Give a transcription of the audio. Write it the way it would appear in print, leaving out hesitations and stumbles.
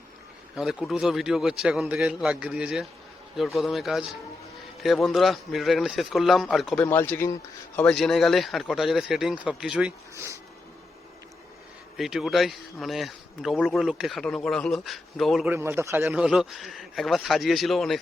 আমাদের কুটুসও ভিডিও করছে, এখন থেকে লাগিয়ে দিয়েছে জোর কদমে কাজ। ঠিক আছে বন্ধুরা, ভিডিওটা এখানে শেষ করলাম। আর কবে মাল চেকিং সবাই জেনে গেলে, আর কটা হাজারের সেটিং সব কিছুই এইটুকুটাই। মানে ডবল করে লোককে খাটানো করা হলো, ডবল করে মালটা সাজানো হলো। একবার সাজিয়েছিল অনেক।